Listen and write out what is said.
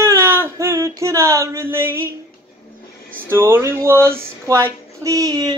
Now her can I relate? Story was quite clear.